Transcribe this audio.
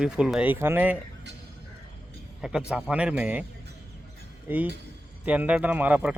ফুল। এইখানে একটা জাপানের মেয়ে এই টেন্ডারটা মারার পর।